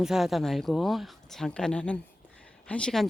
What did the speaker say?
공사하다 말고 잠깐 한 1시간.